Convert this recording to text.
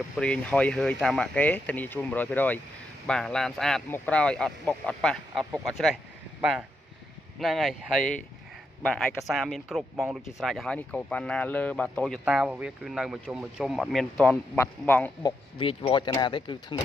ព្រាញហុយហើយតាមម៉ាកេធានាជូន100%បាទឡានស្អាតមុខក្រោយអត់បុកអត់ប៉ះអត់ពុកអត់ច្រេះបាទហ្នឹងហើយហើយបាទឯកសារមានគ្រប់បងដូចជាស្រេចហើយនេះកូដប៉ាណាលើបាទ Toyota របស់វាគឺនៅមួយជុំមួយជុំអត់មានតន់បាត់បង់បុកវាចវចនាទេគឺធ្នឹម។